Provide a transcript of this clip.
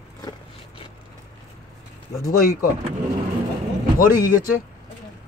야, 누가 이길까? 벌이 이기겠지?